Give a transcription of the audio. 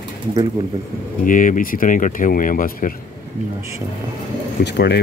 बिल्कुल बिल्कुल। ये इसी तरह इकट्ठे हुए हैं बस फिर। माशाअल्लाह। कुछ पड़े।